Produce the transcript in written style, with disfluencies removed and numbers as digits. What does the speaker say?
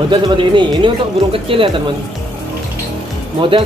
Model seperti ini. Ini untuk burung kecil ya teman. Model.